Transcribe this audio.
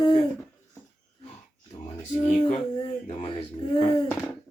До мене змійка, до мене змійка.